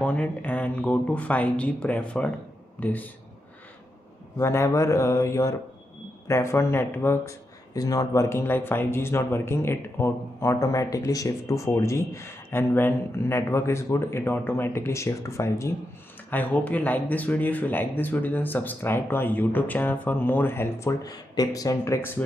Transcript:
On it and go to 5G preferred. This whenever your preferred networks is not working, like 5G is not working, it automatically shift to 4G, and when network is good, it automatically shift to 5G. I hope you like this video. If you like this video, then subscribe to our YouTube channel for more helpful tips and tricks.